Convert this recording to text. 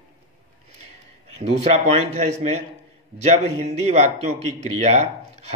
दूसरा पॉइंट है इसमें, जब हिंदी वाक्यों की क्रिया।